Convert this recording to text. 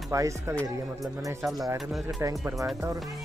22 का दे रही है, मतलब मैंने हिसाब लगाया था, मैंने इसका टैंक भरवाया था और।